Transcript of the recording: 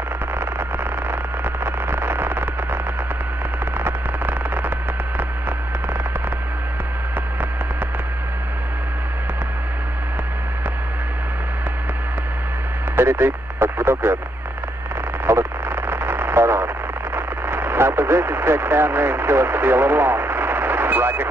ADD looks real good. Hold it right on. Our position check downrange shows us to be a little long. Roger.